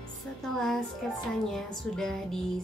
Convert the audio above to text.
Setelah sketsanya sudah di